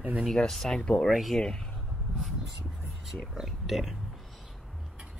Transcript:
And then you got a side bolt right here. Let me see if I can see it right there.